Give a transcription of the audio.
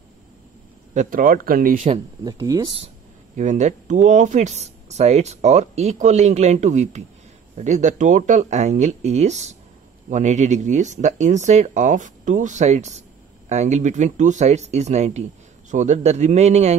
The third condition, that is given that two of its sides are equally inclined to VP. That is, the total angle is 180 degrees. The inside of two sides, angle between two sides is 90, so that the remaining angle